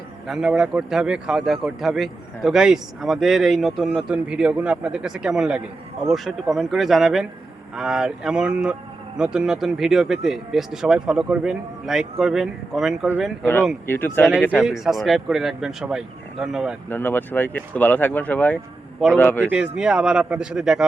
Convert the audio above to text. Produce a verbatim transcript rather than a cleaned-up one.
রান্না বাড়া করতে হবে, খাওয়া দাওয়া করতে হবে। তো গাইস, আমাদের এই নতুন নতুন ভিডিওগুলো আপনাদের কাছে কেমন লাগে অবশ্যই একটু কমেন্ট করে জানাবেন। আর এমন নতুন নতুন ভিডিও পেতে পেজটি সবাই ফলো করবেন, লাইক করবেন, কমেন্ট করবেন এবং ইউটিউব চ্যানেলটিকে চ্যানেলটি সাবস্ক্রাইব করে রাখবেন সবাই। ধন্যবাদ। ধন্যবাদ সবাইকে। তো ভালো থাকবেন সবাই। পরবর্তী পেজ নিয়ে আবার আপনাদের সাথে দেখা।